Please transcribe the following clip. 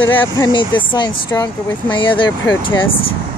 It up. I made this sign stronger with my other protest.